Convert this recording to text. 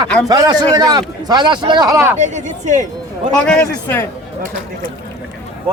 600 টাকা, 600 টাকা হলা। এই যে দিচ্ছে। দিচ্ছে। দর্শক দেখুন।